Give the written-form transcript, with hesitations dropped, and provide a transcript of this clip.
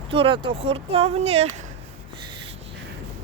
Która to hurtownię.